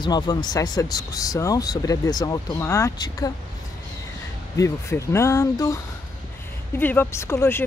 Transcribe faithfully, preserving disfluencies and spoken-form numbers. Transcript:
Avançar essa discussão sobre adesão automática. Viva o Fernando e viva a psicologia.